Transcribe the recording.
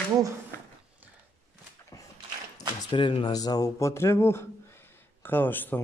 Spremna za upotrebu. Kao što